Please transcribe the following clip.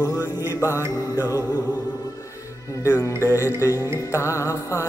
Ban đầu, đừng để tình ta phai.